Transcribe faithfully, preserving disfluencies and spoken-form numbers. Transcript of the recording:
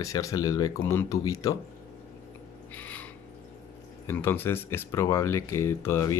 Apreciar, se les ve como un tubito. Entonces es probable que todavía